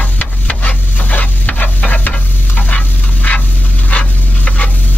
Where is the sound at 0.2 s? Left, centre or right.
Left.